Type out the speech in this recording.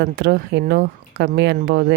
ಅಂತೂ ಇನ್ನೂ ಕಮ್ಮಿ ಅನ್ಬೋದು.